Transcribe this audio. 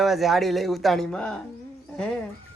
છે હાડી લઈ ઉતાણીમાં. હે.